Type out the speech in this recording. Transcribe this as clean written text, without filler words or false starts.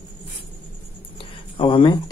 अब हमें।